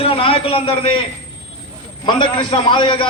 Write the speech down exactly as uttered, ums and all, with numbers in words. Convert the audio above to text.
నాయకులందరినీ మందకృష్ణ మాదిగ గారు.